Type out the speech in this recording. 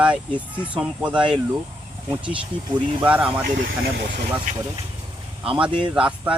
SC সম্প্রদায়ের লোক, 25টি পরিবার আমাদের এখানে বসবাস করে। আমাদের রাস্তার